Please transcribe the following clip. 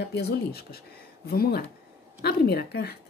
Terapias holísticas. Vamos lá. A primeira carta.